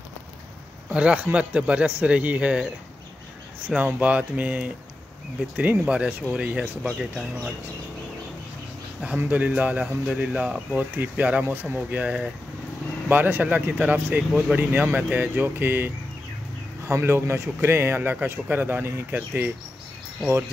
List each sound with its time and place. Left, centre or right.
0.8 s a man's voice: centre
3.6 s a man's voice: right
6.9 s speech: centre
9.0 s a man's voice: right